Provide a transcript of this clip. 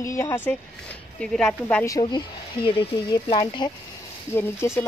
यहाँ से, क्योंकि रात में बारिश होगी। ये देखिए ये प्लांट है, ये नीचे से।